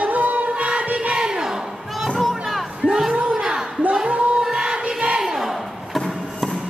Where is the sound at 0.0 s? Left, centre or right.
Right.